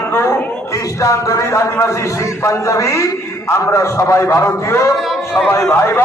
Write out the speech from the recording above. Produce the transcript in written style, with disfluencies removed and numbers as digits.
হিন্দু, খ্রিস্টান, দলিত, আদিবাসী, শিখ, পাঞ্জাবি, আমরা সবাই ভারতীয়, সবাই ভাই।